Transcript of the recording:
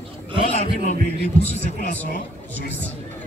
Dola bi no bi ri busu se kula so zo si.